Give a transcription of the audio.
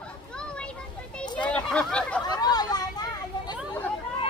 Go away, confrontation!